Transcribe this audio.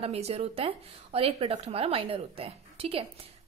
Major होता है और एक प्रोडक्ट हमारा माइनर होता है, ठीक है।